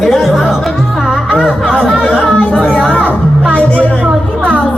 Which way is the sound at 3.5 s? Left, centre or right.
Left.